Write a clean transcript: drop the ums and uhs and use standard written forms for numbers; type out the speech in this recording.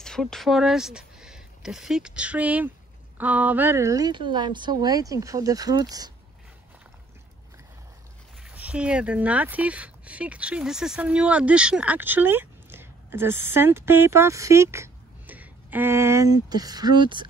Food forest, the fig tree. Oh, very little. I'm so waiting for the fruits. Here the native fig tree. This is a new addition actually. The sandpaper fig, and the fruits.